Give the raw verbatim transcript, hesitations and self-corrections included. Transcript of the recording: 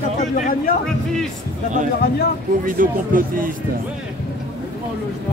T'as pas vu Rania? T'as pas vu Rania? Covido complotiste.